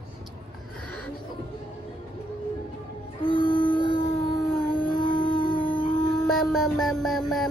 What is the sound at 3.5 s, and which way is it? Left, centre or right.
Howl, centre.